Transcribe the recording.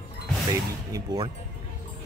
Baby newborn.